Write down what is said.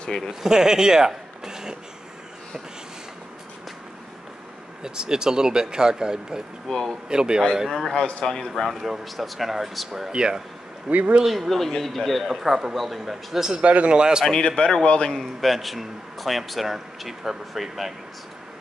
Yeah. It's a little bit cockeyed, but well, it'll be all right. I remember how I was telling you the rounded over stuff's kind of hard to square up. Yeah. We really, really need to get a proper welding bench. This is better than the last one. I need a better welding bench and clamps that aren't cheap Harbor Freight magnets.